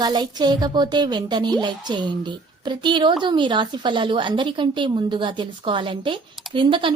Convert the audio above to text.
Like చేయకపోతే వెంటనే like చేయండి. ప్రతిరోజు మీ రాశి ఫలాలు అందరికంటే ముందుగా తెలుసుకోవాలంటే క్రింద.